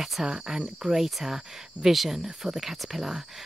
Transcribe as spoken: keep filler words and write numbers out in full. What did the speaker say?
Better and greater vision for the caterpillar.